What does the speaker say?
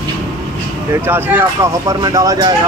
ये चाशनी आपका हॉपर में डाला जाएगा।